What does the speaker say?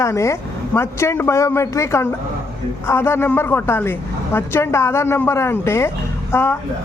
కానీ merchant biometric and Aadhaar number కొట్టాలి. Merchant Aadhaar number అంటే.